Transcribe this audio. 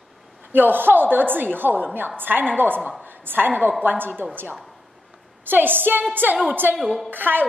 有后得智以后有没有才能够什么？才能够观机逗教。所以先证入真如，开。